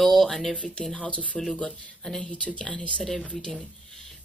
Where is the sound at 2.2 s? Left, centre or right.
Left.